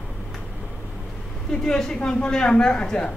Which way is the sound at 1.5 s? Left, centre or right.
Centre.